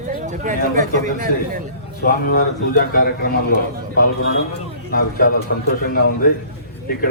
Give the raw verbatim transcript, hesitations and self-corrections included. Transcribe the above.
మీ అందరితో కలిసి స్వామివారి పూజా కార్యక్రమంలో పాల్గొనడం నాకు చాలా సంతోషంగా ఉంది. ఇక్కడ.